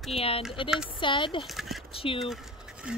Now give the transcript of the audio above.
And it is said to